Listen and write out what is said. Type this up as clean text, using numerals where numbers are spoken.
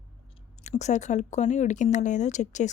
ఒకసారి కలుపుకొని ఉడికిందో లేదో చెక్.